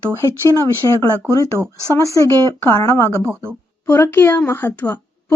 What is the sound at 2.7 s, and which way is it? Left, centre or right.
Speech, left.